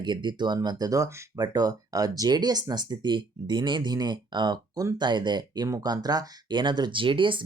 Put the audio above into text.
ಗೆದ್ದಿತ್ತು ಅನ್ನುವಂಥದ್ದು. ಬಟ್ JDSನ ಸ್ಥಿತಿ ದಿನೇ ದಿನೇ ಕುಂತಾ ಇದೆ. ಈ ಮುಖಾಂತರ ಏನಾದರೂ JDS.